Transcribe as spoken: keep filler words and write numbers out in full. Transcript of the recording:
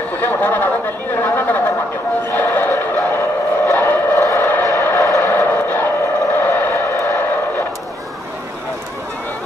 Escuchemos ahora la voz del líder mandando la formación.